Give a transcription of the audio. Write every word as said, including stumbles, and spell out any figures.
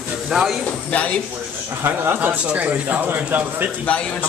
Value? Value? I How much trade? A dollar and dollar fifty. Value and